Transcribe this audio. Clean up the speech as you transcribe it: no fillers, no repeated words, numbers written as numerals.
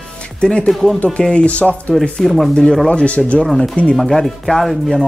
Tenete conto che i software, i firmware degli orologi si aggiornano e quindi magari cambiano.